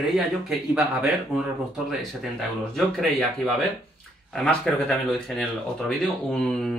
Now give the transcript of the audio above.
Creía yo que iba a haber un reproductor de 70 euros. Yo creía que iba a haber, además creo que también lo dije en el otro vídeo, un